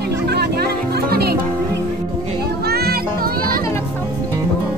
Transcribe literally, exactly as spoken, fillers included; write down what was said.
One, two.